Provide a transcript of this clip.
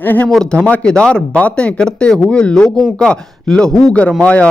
अहम और धमाकेदार बातें करते हुए लोगों का लहू गरमाया।